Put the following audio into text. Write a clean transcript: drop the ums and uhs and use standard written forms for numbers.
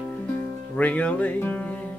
Ring-a-ling.